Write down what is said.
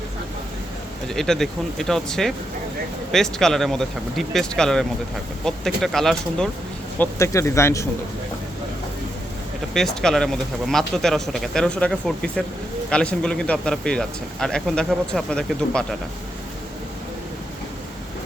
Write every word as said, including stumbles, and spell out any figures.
এই যে এটা দেখুন, এটা হচ্ছে পেস্ট কালারের মধ্যে থাকবে, ডিপ পেস্ট কালারের মধ্যে থাকবে। প্রত্যেকটা কালার সুন্দর, প্রত্যেকটা ডিজাইন সুন্দর। এটা পেস্ট কালারের মধ্যে থাকবে, মাত্র তেরোশো টাকা। তেরোশো টাকা ফোর পিসের কালেকশনগুলো কিন্তু আপনারা পেয়ে যাচ্ছেন। আর এখন দেখা হচ্ছে আপনাদেরকে দোপাট্টাটা।